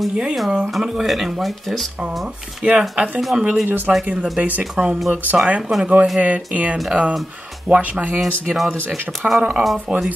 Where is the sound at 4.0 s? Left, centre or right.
Right.